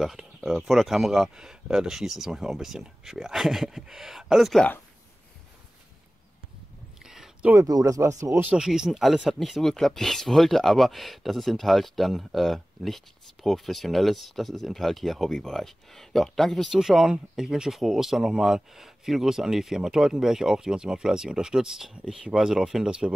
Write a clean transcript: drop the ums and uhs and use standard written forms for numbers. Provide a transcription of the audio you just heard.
Gesagt, vor der Kamera, das Schießen ist manchmal auch ein bisschen schwer. Alles klar. So, WPU, das war's zum Osterschießen. Alles hat nicht so geklappt, wie ich es wollte, aber das ist eben halt dann nichts Professionelles. Das ist eben halt hier Hobbybereich. Ja, danke fürs Zuschauen. Ich wünsche frohe Ostern nochmal. Viele Grüße an die Firma Teutenberg auch, die uns immer fleißig unterstützt. Ich weise darauf hin, dass wir